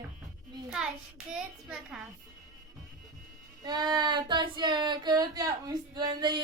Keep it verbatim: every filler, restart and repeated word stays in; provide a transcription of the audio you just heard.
Bir. Taş, kağıt, makas. He, taş ya, kağıt yapmıştı. Ben de.